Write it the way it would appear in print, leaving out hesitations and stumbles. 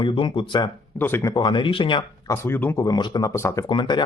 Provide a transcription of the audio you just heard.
Мою думку, це досить непогане рішення, а свою думку ви можете написати в коментарях.